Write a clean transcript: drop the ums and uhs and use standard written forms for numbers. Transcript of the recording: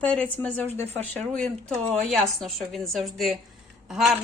Перець ми завжди фаршируємо, то ясно, що він завжди гарно.